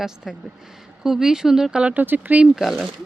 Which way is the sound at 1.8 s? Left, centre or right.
Right.